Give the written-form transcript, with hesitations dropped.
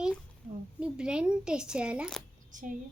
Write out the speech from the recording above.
నీ brain test చేయాలా? చెయ్యి.